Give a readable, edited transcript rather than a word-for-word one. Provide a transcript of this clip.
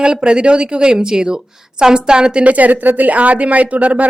പ്രതിരോധിക്കുകയും ചെയ്തു. സംസ്ഥാനത്തിന്റെ ചരിത്രത്തിൽ ആദ്യമായി തുടർഭരണം.